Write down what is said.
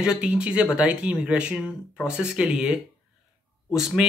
जो तीन चीज़ें बताई थी इमिग्रेशन प्रोसेस के लिए, उसमें।